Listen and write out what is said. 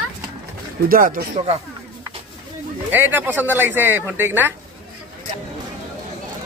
দুটা 10 টকা। এইটা পছন্দ লাগিছে ভণ্টিক না?